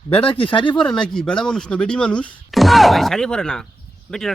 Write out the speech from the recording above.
বেড়া কি শাড়ি পরে নাকি? বেড়া মানুষ না বেডি মানুষ? ভাই, শাড়ি পরে না, বেটি।